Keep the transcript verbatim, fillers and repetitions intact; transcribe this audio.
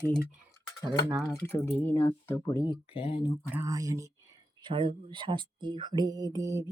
শরণাগত দীনার্ত পরিত্রাণ পরায়ণে সর্বশাস্ত্রে হরে দেবী।